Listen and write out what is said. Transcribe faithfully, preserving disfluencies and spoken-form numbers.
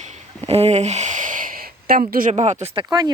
Е, Там дуже багато стаканів.